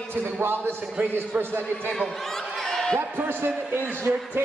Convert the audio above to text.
To the wildest and craziest person at your table. That person is your table.